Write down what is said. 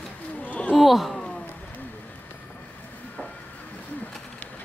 우와.